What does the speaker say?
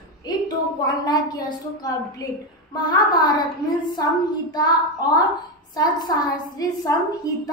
It took 1 lakh years to complete. Mahabharat means Samhita or Sat Sahasri Samhita.